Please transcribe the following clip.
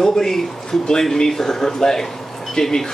Nobody who blamed me for her hurt leg gave me.